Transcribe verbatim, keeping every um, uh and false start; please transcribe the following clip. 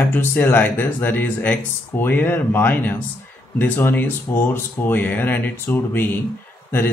Have to say like this, that is x square minus this one is four square, and it should be that is.